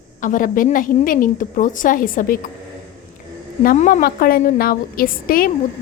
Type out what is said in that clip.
ಅವರ ಬೆನ್ನ ಹಿಂದೆ ನಿಂತು ಪ್ರೋತ್ಸಾಹಿಸಬೇಕು. ನಮ್ಮ ಮಕ್ಕಳನ್ನು ನಾವು ಎಷ್ಟೇ.